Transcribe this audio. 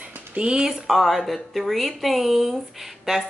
These are the three things that's